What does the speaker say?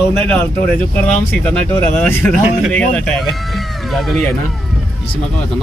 मैं डाल टोरे जो कर राम सीता ना टोरा था ले गया था टैग। या गली है ना, इसमें क्या होता।